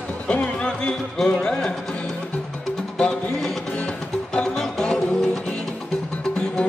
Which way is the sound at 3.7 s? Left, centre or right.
Left.